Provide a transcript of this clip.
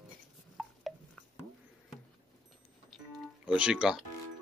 美味しいか。